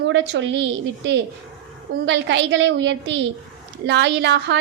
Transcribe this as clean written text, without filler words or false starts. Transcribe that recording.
மூடச் சொல்லி விட்டு, உங்கள் கைகளை உயர்த்தி லா இலாஹா.